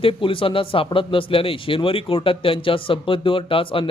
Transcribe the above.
ते पोलिसांना सापडत नसल्याने शनिवारी कोर्टात त्यांच्या संपत्तीवर टाच आणण्यात.